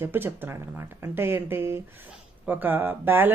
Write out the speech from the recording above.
చెప్తున్నాడు అనమాట. అంటే ఏంటి, ఒక బ్యాలెన్స్.